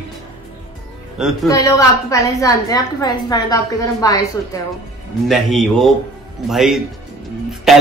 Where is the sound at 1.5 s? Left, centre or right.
Centre.